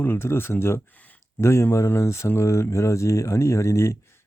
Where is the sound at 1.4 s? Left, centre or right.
Left.